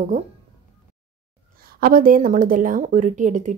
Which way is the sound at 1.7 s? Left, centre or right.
Right.